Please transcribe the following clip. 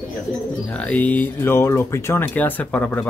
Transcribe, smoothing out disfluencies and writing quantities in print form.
Y así. Ya, y los pichones que haces para preparar.